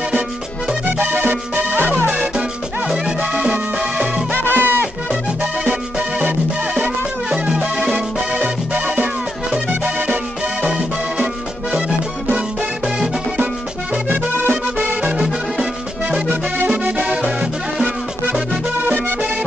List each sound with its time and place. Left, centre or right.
0.9 s music: right
3.8 s music: right
4.4 s music: right
5.4 s music: right
6.2 s music: right
7.2 s music: centre
7.9 s music: right
10.7 s music: centre
14.0 s music: right; by 17.5 s centre